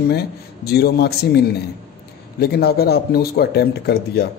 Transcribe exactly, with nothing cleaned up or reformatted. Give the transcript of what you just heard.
में zero marks ही मिलने हैं। लेकिन अगर आपने उसको अटैम्प्ट कर दिया।